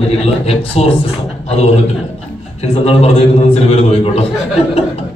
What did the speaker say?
പറ്റിയിട്ടുള്ള എക്സോർസിസം അത് വന്നിട്ടില്ല. ഷിൻസ് എന്താണ് പറഞ്ഞേക്കുന്നത് സിനിമയിൽ നോക്കിക്കോട്ടോ.